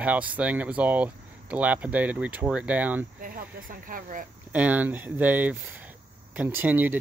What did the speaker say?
House thing that was all dilapidated. We tore it down. They helped us uncover it. And they've continued to